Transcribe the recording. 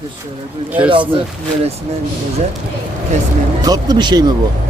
Şöyle buyurun. Kesme. Elazığ yöresine özel kesmemiz. Tatlı bir şey mi bu?